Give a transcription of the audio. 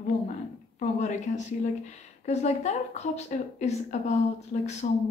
woman from what I can see, like, because like Nine of Cups is about like some.